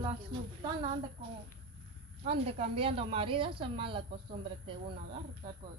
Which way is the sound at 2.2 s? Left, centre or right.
Right.